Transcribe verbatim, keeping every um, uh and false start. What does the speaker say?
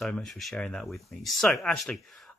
So much for sharing that with me. So, Ashley,